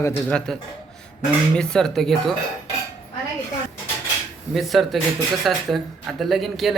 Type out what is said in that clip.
लागतच राहतं, म्हणून मीच सरतं घेतो, मीच सरतं घेतो. कसं असतं, आता लगीन केलं.